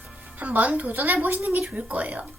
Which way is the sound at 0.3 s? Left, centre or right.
Right.